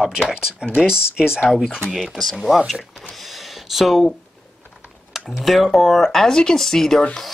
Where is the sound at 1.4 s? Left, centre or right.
Centre.